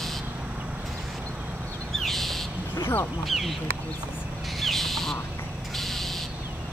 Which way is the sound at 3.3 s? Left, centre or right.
Centre.